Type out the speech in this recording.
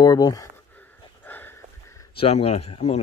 Horrible. So I'm gonna